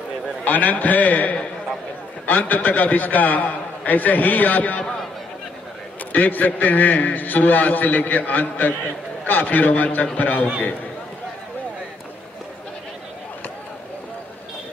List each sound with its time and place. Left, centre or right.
0.5 s a man's voice: left
6.1 s a man's voice: left